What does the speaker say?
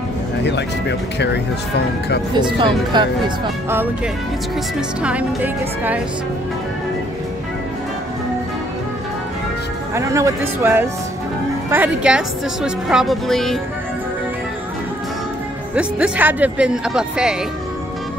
Yeah, he likes to be able to carry his foam cup. His foam cup, his foam. Oh, look at it's Christmas time in Vegas, guys. I don't know what this was. If I had to guess, this was probably, this had to have been a buffet.